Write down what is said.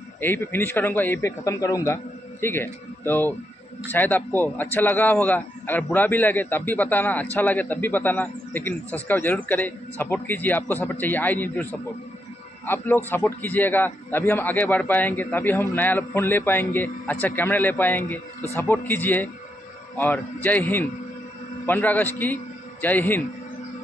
यहीं पे फिनिश करूँगा, यहीं पे ख़त्म करूँगा, ठीक है। तो शायद आपको अच्छा लगा होगा, अगर बुरा भी लगे तब भी बताना, अच्छा लगे तब भी बताना, लेकिन सब्सक्राइब जरूर करें, सपोर्ट कीजिए। आपको सपोर्ट चाहिए, I need your support. आप लोग सपोर्ट कीजिएगा तभी हम आगे बढ़ पाएंगे, तभी हम नया फ़ोन ले पाएंगे, अच्छा कैमरा ले पाएंगे। तो सपोर्ट कीजिए और जय हिंद। 15 अगस्त की जय हिंद।